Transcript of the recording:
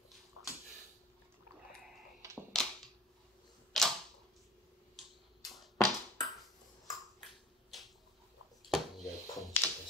应该空起来。